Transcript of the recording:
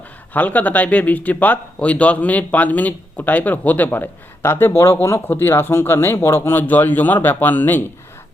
হালকা টাইপের বৃষ্টিপাত ওই 10 মিনিট 5 মিনিট টাইপের হতে পারে, তাতে বড় কোনো ক্ষতির আশঙ্কা নেই, বড় কোনো জল জমার ব্যাপার নেই।